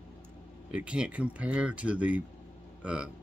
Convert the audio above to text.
It can't compare to the